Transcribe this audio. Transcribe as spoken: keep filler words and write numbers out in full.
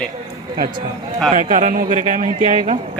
अच्छा, काय कारण वगैरे काय माहिती आहे का?